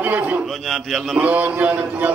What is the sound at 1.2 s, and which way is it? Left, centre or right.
Speech, right.